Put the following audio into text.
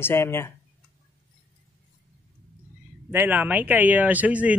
Xem nha. Đây là mấy cây sứ zin.